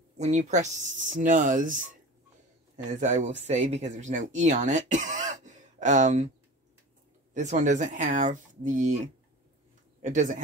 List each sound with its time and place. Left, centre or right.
0.2 s speech: right
7.3 s speech: right
10.0 s speech: right